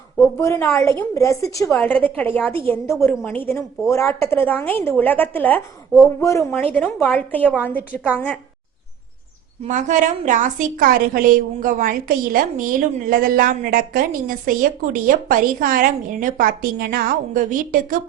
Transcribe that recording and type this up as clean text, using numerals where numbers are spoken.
ஒவ்வொரு நாளையும் ரசிச்சு வாழ்றது கிடையாது எந்த ஒரு மனிதனும். போராட்டத்துல தாங்க இந்த உலகத்துல ஒவ்வொரு மனிதனும் வாழ்க்கையை வாழ்ந்துட்டு இருக்காங்க. மகரம் ராசிக்காரர்களே, உங்க வாழ்க்கையில மேலும் நல்லதெல்லாம் நடக்க நீங்க செய்யக்கூடிய பரிகாரம் என்னன்னு பார்த்தீங்கன்னா, உங்க வீட்டுக்கு